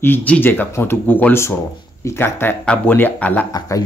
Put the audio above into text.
I jija i ka compte Google sɔrɔ, i ka taa abonné a la a ka.